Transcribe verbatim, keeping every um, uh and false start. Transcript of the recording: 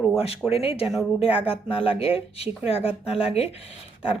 Wash করে নেই, যেন রুটে আঘাত না লাগে, শিখরে আঘাত না লাগে। তার।